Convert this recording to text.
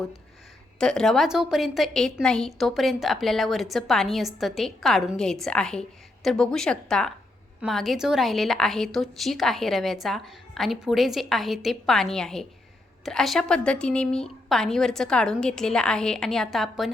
तर रवा जोपर्यंत येत नाही तोपर्यंत आपल्याला वरचं पाणी असतं ते काढून घ्यायचं आहे. तर बघू शकता, मागे जो राहिलेला आहे तो चीक आहे रव्याचा आणि पुढे जे आहे ते पाणी आहे. तर अशा पद्धतीने मी पाणीवरचं काढून घेतलेलं आहे आणि आता आपण.